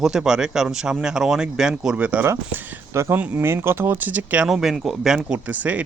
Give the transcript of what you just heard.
হতে পারে, কারণ সামনে আরও অনেক ব্যান করবে তারা। তো এখন মেন কথা হচ্ছে যে কেন ব্যান করতেছে।